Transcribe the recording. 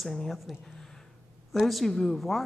St. Anthony. Those of you who have watched